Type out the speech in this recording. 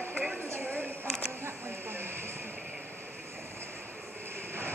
That one's gone.